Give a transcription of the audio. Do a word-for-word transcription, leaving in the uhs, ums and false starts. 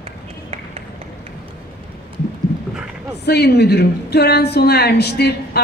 Sayın Müdürüm, tören sona ermiştir.